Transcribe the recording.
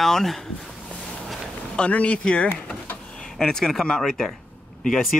Down underneath here, and it's gonna come out right there. You guys see